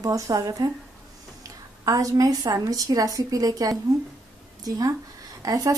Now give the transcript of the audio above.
बहुत स्वागत है। आज मैं सैंडविच की रेसिपी लेके आई हूँ। जी हाँ, ऐसा।